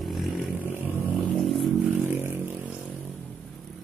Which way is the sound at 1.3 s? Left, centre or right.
Centre.